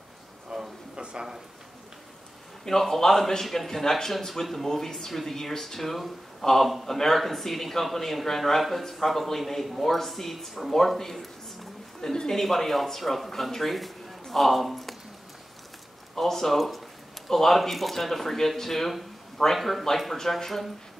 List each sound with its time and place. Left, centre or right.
0.5 s a sound: right
2.7 s speech: centre
16.2 s speech: centre